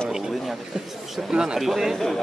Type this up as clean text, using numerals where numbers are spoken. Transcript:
上に上げたりする。